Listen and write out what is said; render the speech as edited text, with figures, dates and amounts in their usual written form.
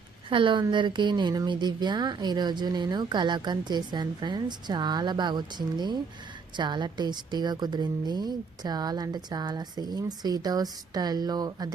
Hello అందరికీ, నేను మీ దివ్య. ఈరోజు నేను కలాకండ్ చేశాను ఫ్రెండ్స్. చాలా బాగా వచ్చింది, చాలా టేస్టీగా కుదిరింది. చాలా అంటే చాలా same sweet house స్టైల్లో.